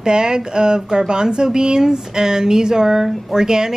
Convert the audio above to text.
Bag of garbanzo beans, and these are organic.